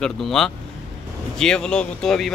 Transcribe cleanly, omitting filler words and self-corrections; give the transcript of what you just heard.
कर दूंगा। ये व्लॉग तो अभी।